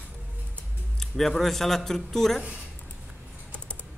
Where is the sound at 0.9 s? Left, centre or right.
Centre.